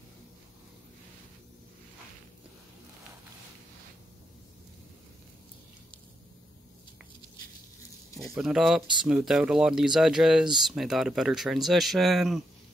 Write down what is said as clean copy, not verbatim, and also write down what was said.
Open it up, smoothed out a lot of these edges, made that a better transition.